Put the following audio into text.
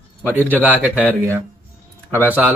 और एक जगह आके ठहर गया। अब ऐसा हाल।